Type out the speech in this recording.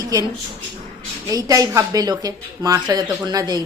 Chicken, এইটাই ভাববে লোকে, মাছটা যতক্ষণ না দেখবে।